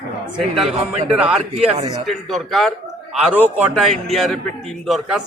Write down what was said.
Central গভর্নমেন্টের আর কি assistant দরকার, আরও কটা এনডিআরএফ এর টিম দরকার।